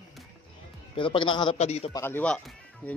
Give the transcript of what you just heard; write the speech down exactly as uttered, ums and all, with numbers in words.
Pero pag nakaharap ka dito, pakaliwa. Yan.